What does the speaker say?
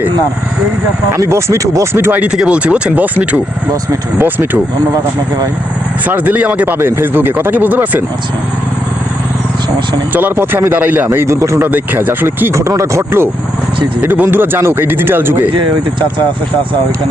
না, এই যে আপনার আমি বস মিঠু, বস মিঠু আইডি থেকে বলছি, বুঝছেন? বস মিঠু। বস মিঠু। বস মিঠু। ধন্যবাদ আপনাকে ভাই। সার্চ দিলেই আমাকে পাবেন ফেসবুকে, কথা কি বুঝতে পারছেন? আচ্ছা, সমস্যা নেই। চলার পথে আমি দাঁড়াইলাম এই দুর্ঘটনাটা দেখা যে আসলে কি ঘটনাটা ঘটলো, জি জি। একটু বন্ধুরা জানুক এই ডিজিটাল যুগে। ওই যে চাচা আছে, চাচা ওইখানে।